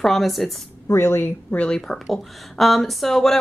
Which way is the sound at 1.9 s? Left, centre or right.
Centre.